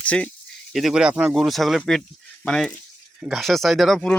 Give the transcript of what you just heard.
এতে করে আপনার গরু ছাগলের পেট মানে ঘাসের চাহিদাটাও পূরণ।